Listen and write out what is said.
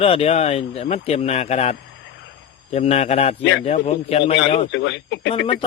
เด้อเดี๋ยวไอ้มันเตรียมหน้ากระดาษ เต็มหน้ากระดาษเขียนเดี๋ยวผมเขียนใหม่เดี๋ยว มัน